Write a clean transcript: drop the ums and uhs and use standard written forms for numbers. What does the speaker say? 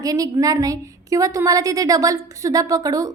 निघणार नाही किंवा तुम्हाला तिथे डबलसुद्धा पकडू.